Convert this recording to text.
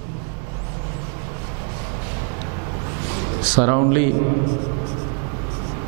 Surroundly.